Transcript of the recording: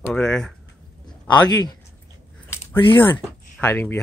Over there. Augie, what are you doing? Hiding behind.